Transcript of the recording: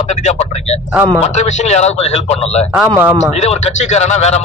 ரீதியா பண்றீங்க. ஆமா. மற்ற விஷயங்கள் யாராவது கொஞ்சம் ஹெல்ப் பண்ணல. ஆமா ஆமா. இதே ஒரு கட்சிக்காரனா வேற.